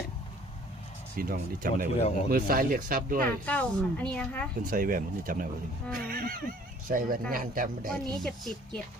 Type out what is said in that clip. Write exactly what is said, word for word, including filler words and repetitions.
พี่น้องที่จำได้บ่ มือซ้ายเรียกทรัพย์ด้วย ห้าเก้าค่ะ อันนี้นะคะ เพิ่นใส่แว่นมันนี่จำได้บ่ทีนี้ อ่า ใส่แว่นงานจำไม่ได้ วันนี้จะติดเจ็ด